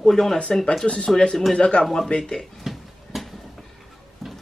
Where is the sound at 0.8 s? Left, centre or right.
Left.